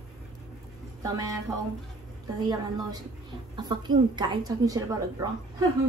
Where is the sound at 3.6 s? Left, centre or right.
Centre.